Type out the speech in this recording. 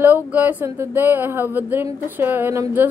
Hello guys, and today I have a dream to share and I'm just